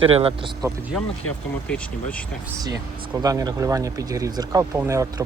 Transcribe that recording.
Чотири електросклопідйомники автоматичні, бачите, всі. Складання, регулювання, підігрів дзеркал, повний.